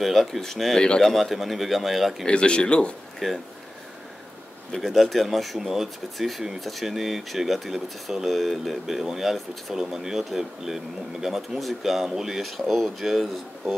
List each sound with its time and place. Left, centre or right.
0.0 s speech: centre
1.1 s speech: centre
2.2 s speech: left
3.2 s speech: centre
4.7 s speech: centre